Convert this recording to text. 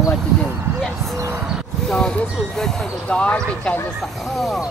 What to do. Yes. So this was good for the dog because it's like, oh.